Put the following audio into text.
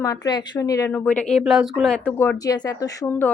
মাত্র 199 টাকা। এই ব্লাউজগুলো এত গর্জিয়াস, এত সুন্দর।